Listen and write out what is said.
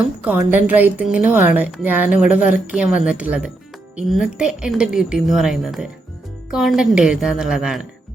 Content റൈറ്റിങ്ങിനുമാണ് ഞാനിവിടെ work ചെയ്യാൻ വന്നിട്ടുള്ളത്. ഇന്നത്തെ എന്റെ ഡ്യൂട്ടി എന്ന് പറയുന്നത് കോണ്ടന്റ് എഴുതുക എന്നുള്ളതാണ്.